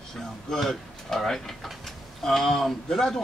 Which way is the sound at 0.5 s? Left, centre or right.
Centre.